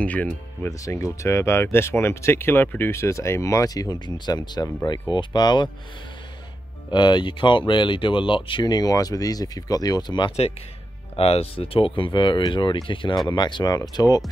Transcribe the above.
Engine with a single turbo. This one in particular produces a mighty 177 brake horsepower. You can't really do a lot tuning wise with these if you've got the automatic, as the torque converter is already kicking out the max amount of torque.